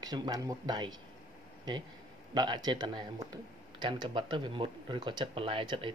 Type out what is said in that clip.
ខ្ញុំបានមុតដៃដោយអចេតនាមុតកាន់កបិតទៅវាមុតឬក៏ចិត្តបន្លែចិត្តអី។